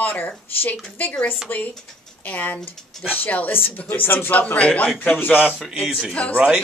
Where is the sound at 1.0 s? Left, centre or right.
Left.